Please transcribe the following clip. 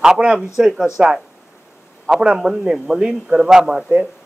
આપણા વિષય કસાય આપણા મનને મલિન કરવા માટે.